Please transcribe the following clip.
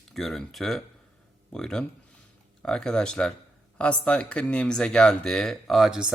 Görüntü. Buyurun. Arkadaşlar, hasta kliniğimize geldi. Acil.